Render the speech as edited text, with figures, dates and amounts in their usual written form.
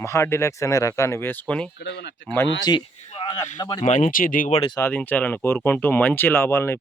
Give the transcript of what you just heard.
మహా డిలక్స్ అనే రకాన్ని వేసుకొని మంచి మంచి దిగుబడి సాధించాలని కోరుకుంటూ మంచి లాభాలని.